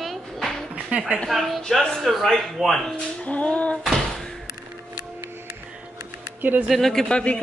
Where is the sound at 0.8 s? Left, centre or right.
Centre.